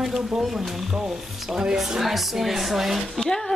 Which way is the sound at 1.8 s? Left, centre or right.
Centre.